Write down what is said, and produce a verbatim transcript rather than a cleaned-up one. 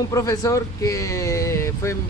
Un profesor que fue.